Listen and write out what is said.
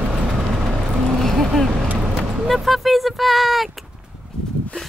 The puppies are back!